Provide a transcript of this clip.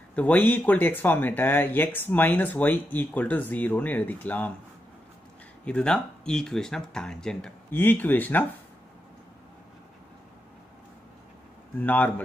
இந்த y equal to x ஃபார்மேட்டை x minus y equal to 0ன்னு எழுதிக்கலாம். இதுதான் equation of tangent. Equation of normal.